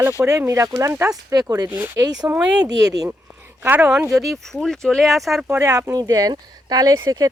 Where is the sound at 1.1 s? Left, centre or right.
Right.